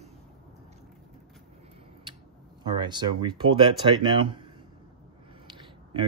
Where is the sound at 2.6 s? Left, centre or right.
Centre.